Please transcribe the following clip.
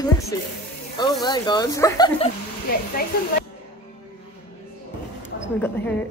Oh my god. Yeah, it's nice and light. So we've got the hair.